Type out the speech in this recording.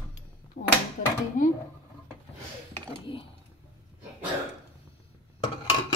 On करते हैं। तो ये।